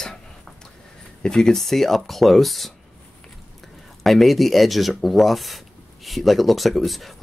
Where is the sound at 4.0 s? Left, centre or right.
Centre.